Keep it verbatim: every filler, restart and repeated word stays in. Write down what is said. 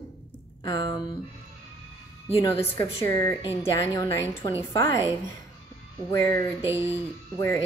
Um, you know, the scripture in Daniel nine twenty-five, where they, where